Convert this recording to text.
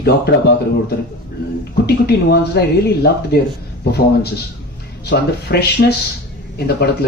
டாக்டராக பார்க்குற ஒருத்தர், குட்டி குட்டி nuances. I really love their performances. So அந்த ஃப்ரெஷ்னஸ் இந்த படத்தில்.